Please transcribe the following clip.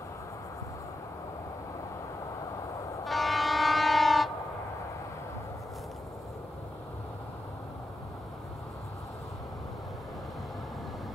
(no speech)